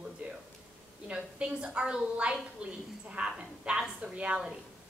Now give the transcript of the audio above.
Will do. You know, things are likely to happen. That's the reality.